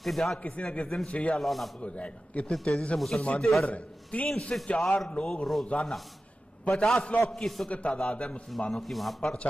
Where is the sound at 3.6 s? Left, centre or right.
Left.